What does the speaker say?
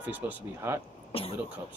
Coffee's supposed to be hot in little cups.